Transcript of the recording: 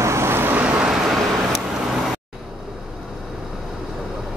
(no speech)